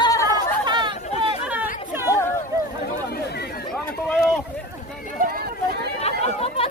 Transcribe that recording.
다음에 또 봐요.